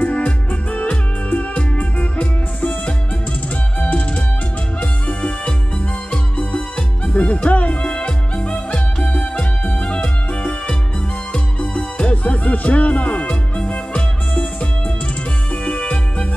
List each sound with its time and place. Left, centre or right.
0.0 s music: left
5.0 s music: left
7.1 s music: left